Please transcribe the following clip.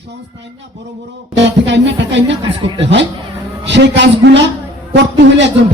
সংস্থা আইনা বড় বড় থেকে আইনা টাকা আইনা কাজ করতে হয়। সেই কাজগুলা করতে হলে একজন।